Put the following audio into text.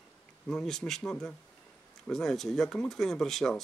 Ну, не смешно, да? Вы знаете, я кому только не обращался.